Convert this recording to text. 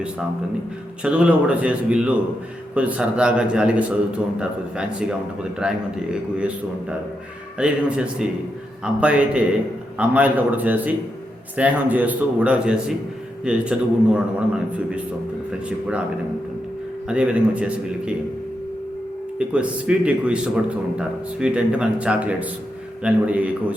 చూపిస్తూ ఉంటుంది. చదువులో కూడా చేసి వీళ్ళు కొంచెం సరదాగా జాలీగా చదువుతూ ఉంటారు, కొంచెం ఫ్యాన్సీగా ఉంటారు, కొంచెం డ్రాయింగ్ అంతా ఎక్కువ వేస్తూ ఉంటారు. అదేవిధంగా చేసి అబ్బాయి అయితే అమ్మాయిలతో కూడా చేసి స్నేహం చేస్తూ కూడా చేసి చదువుకుంటూ ఉండడం కూడా మనకు చూపిస్తూ ఉంటుంది. ఫ్రెండ్షిప్ కూడా ఆ విధంగా ఉంటుంది. అదేవిధంగా వచ్చేసి వీళ్ళకి ఎక్కువ స్వీట్ ఎక్కువ ఇష్టపడుతూ ఉంటారు. స్వీట్ అంటే మనకి చాక్లెట్స్ ఇలాంటివి కూడా ఎక్కువ.